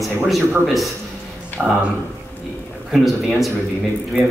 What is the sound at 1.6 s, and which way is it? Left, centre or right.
Speech, centre.